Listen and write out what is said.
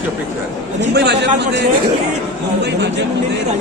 अपेक्षा आहे. मुंबई भाजपमध्ये.